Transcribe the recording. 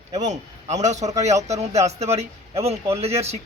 এবং আমরাও সরকারি আওতার মধ্যে আসতে পারি এবং কলেজের।